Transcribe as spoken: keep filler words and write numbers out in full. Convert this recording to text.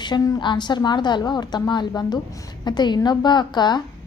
Question answer ಮಾಡ್ದ ಅಲ್ವಾ ಅವ್ರ ತಮ್ಮ ಅಲ್ಲಿ ಬಂದು. ಮತ್ತು ಇನ್ನೊಬ್ಬ ಅಕ್ಕ.